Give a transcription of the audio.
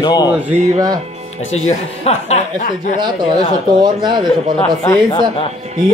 No. Esplosiva. E si è girato. Si è girato, adesso torna, adesso porta pazienza.